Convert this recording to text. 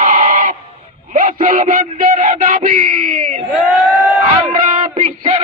মুসলমানদের দাবি। আমরা বিশ্বের।